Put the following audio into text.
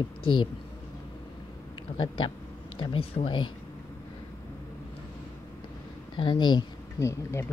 จีบ แล้วก็จับให้สวย เท่านั้นเองนี่เรียบ